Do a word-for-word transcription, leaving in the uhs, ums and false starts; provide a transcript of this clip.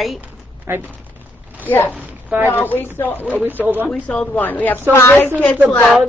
Right? I Yeah. No, Five or we sold, oh, we sold one? We sold one. We have five So this is the kits left.